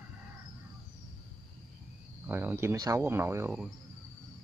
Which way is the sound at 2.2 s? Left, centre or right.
Centre.